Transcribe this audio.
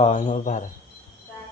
Ano pare.